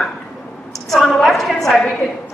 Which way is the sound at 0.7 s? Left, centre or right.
Centre.